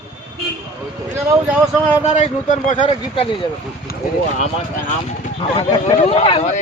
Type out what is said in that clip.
বাবু যাওয়ার সময় আপনার এই নূতন বছরের গিফটটা নিয়ে যাবেন। ও আমাদের।